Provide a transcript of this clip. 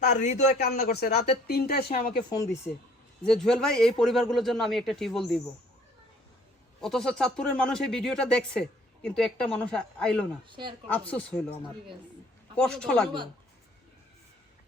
তার হৃদয়ে কান্না করছে। রাতে 3টায় সে আমাকে ফোন দিছে যে জুয়েল ভাই, এই পরিবারগুলোর জন্য আমি একটা টিউবওয়েল দিব। অথচ চাঁদপুরের মানুষ এই ভিডিওটা দেখছে, কিন্তু একটা মানুষ আইলো না। আফসোস হইলো আমার, কষ্ট লাগলো।